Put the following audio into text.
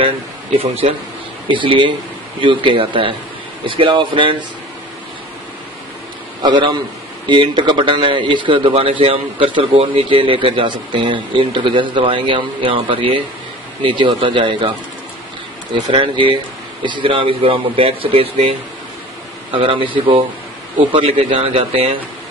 ये फंक्शन इसलिए यूज किया जाता है। इसके अलावा फ्रेंड्स, अगर हम ये इंटर का बटन है, इसको दबाने से हम कर्सर को नीचे लेकर जा सकते हैं। ये इंटर को जैसे दबाएंगे हम, यहाँ पर ये नीचे होता जाएगा। तो फ्रेंड्स, ये इसी तरह हम इसको हम बैक स्पेस दें। अगर हम इसी को ऊपर लेकर जाना चाहते हैं।